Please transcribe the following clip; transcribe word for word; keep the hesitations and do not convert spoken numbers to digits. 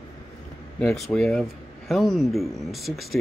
Next we have Houndoom sixty.